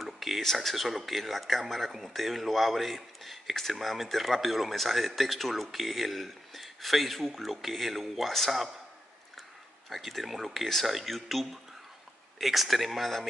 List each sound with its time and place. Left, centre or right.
0.0 s a sound: centre
0.4 s speech: centre
9.8 s speech: centre